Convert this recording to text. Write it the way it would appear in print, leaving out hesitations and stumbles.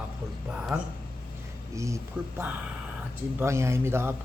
풀빵. 이 풀빵 찐빵이 아닙니다.